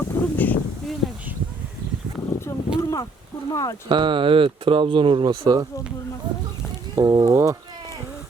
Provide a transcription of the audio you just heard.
Kurumuş, büyümemiş. Kurutuyorum. Hurma, hurma ağacı. Ha evet, Trabzon hurması. Trabzon hurması. Oo.